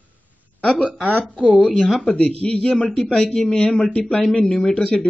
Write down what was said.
अब आपको यहाँ पर देखिए ये मल्टीप्लाई की में है, मल्टीप्लाई में न्यूमरेटर से।